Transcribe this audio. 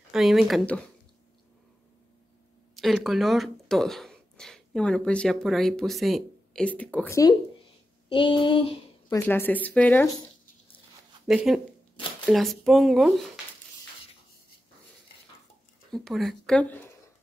A mí me encantó el color, todo. Y bueno, pues ya por ahí puse este cojín y pues las esferas, dejen, las pongo por acá.